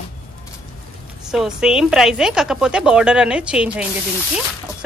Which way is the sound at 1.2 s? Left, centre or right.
Centre.